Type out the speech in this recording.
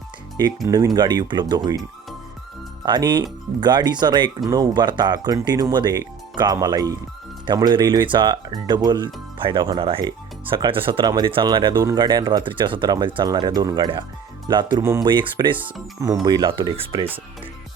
एक नवीन गाडी उपलब्ध होईल आणि गाडीचा रॅक न उभारता कंटिन्यूमध्ये कामाला येईल. त्यामुळे रेल्वेचा डबल फायदा होणार आहे. सकाळच्या सत्रामध्ये चालणाऱ्या दोन गाड्या आणि रात्रीच्या सत्रामध्ये चालणाऱ्या दोन गाड्या, लातूर मुंबई एक्सप्रेस, मुंबई लातूर एक्सप्रेस.